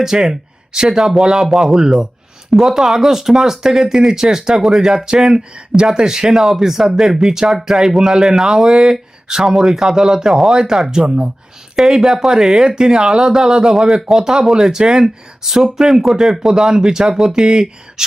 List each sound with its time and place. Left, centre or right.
0.0 s speech: centre
5.4 s speech: right
5.9 s speech: right
6.2 s speech: centre
14.5 s speech: right
16.6 s speech: right